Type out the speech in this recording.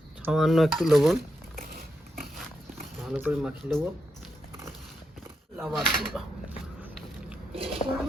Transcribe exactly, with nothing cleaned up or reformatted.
সামান্য একটু লবণ, ভালো করে মাখিয়ে নেবো। লাবার গুঁড়ো।